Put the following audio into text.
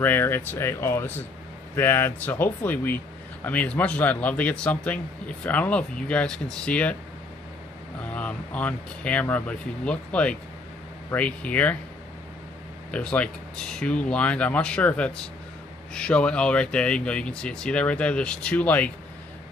Rare. It's a, oh, this is bad. So hopefully we, I mean, as much as I'd love to get something, if I don't know if you guys can see it on camera, but if you look like right here, there's like two lines. I'm not sure if that's showing. Oh, right there, you can go. You can see it. See that right there? There's two like